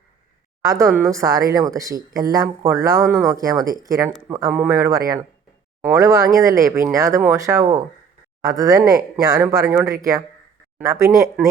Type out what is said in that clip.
അതൊന്നും സാരമില്ല മുത്തശ്ശി, എല്ലാം കൊള്ളാമെന്ന് നോക്കിയാൽ മതി, കിരൺ അമ്മൂമ്മയോട് പറയാണ്. മോള് വാങ്ങിയതല്ലേ, പിന്നെ അത് മോശമാവോ? അത് തന്നെ ഞാനും പറഞ്ഞുകൊണ്ടിരിക്കുക. എന്നാൽ പിന്നെ.